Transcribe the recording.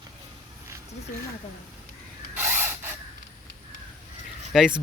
Guys.